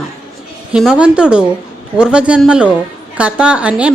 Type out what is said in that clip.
హిమవంతుడు పూర్వజన్మలో కథ అనే